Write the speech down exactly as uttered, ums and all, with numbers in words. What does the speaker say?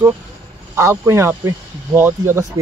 तो आपको यहाँ पे बहुत ही ज़्यादा स्पेस।